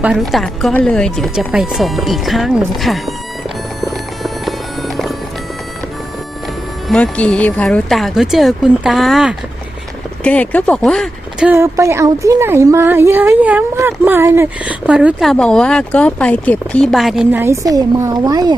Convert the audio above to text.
วารุตาก็เลยเดี๋ยวจะไปส่งอีกข้างหนึ่งค่ะ เมื่อกี้วารุตาก็เจอคุณตา แกก็บอกว่าเธอไปเอาที่ไหนมาเยอะแยะมากมายเลยวารุตาบอกว่าก็ไปเก็บที่บาร์เดไนเซมาไว้